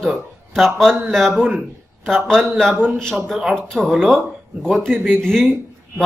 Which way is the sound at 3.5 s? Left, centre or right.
Centre.